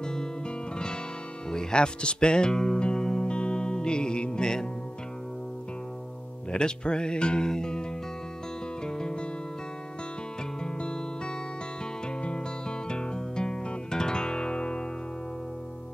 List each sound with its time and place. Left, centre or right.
0.0 s music: left
1.5 s music: left
6.5 s music: left
8.8 s music: left
10.6 s music: left